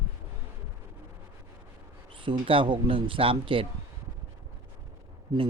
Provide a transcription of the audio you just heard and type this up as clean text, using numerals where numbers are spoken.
096137 1